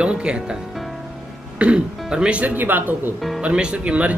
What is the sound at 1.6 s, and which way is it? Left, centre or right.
Speech, centre.